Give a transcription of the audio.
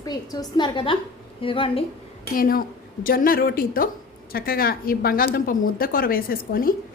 చూస్తున్నారు కదా, ఇదిగోండి నేను జొన్న రోటీతో చక్కగా ఈ బంగాళదుంప ముద్ద కూర వేసేసుకొని.